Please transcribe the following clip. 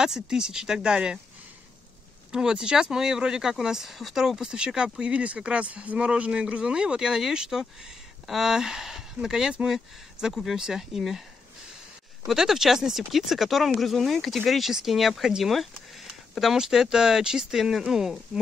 20 тысяч и так далее. Вот, сейчас мы вроде как у нас у второго поставщика появились как раз замороженные грызуны. Вот я надеюсь, что наконец мы закупимся ими. Вот это, в частности, птицы, которым грызуны категорически необходимы, потому что это чистые, ну,